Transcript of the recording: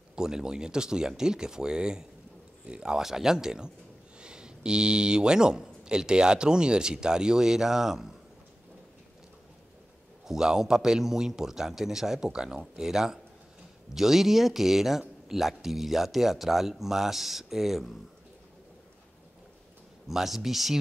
Con el movimiento estudiantil, que fue avasallante, ¿no? Y bueno, el teatro universitario jugaba un papel muy importante en esa época, ¿no? Yo diría que era la actividad teatral más visible.